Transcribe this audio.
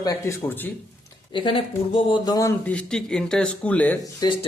Practice করছি। এখানে পূর্ব Bardhaman district inter স্কুলের টেস্টে।